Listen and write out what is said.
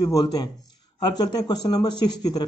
भी बोलते हैं। अब चलते हैं क्वेश्चन नंबर 6 की तरफ।